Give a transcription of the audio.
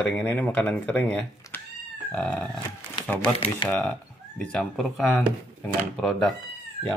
Kering ini makanan kering ya. Sobat bisa dicampurkan dengan produk yang